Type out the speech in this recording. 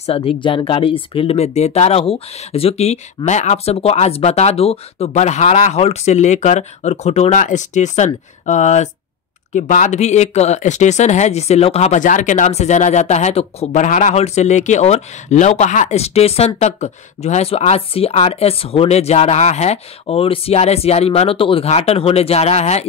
से अधिक जानकारी इस फील्ड में देता रहूं। जो कि मैं आप सबको आज बता दूं तो बड़हरा हॉल्ट से लेकर और खुटौना स्टेशन के बाद भी एक स्टेशन है जिसे लौकहा बाजार के नाम से जाना जाता है। तो बड़हारा हॉल्ट से लेके और लौकहा स्टेशन तक जो है सो आज CRS होने जा रहा है और CRS यानी मानो तो उद्घाटन होने जा रहा है।